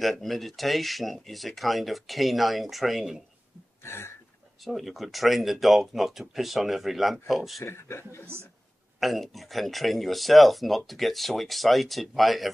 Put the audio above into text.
That meditation is a kind of canine training. So you could train the dog not to piss on every lamppost. And you can train yourself not to get so excited by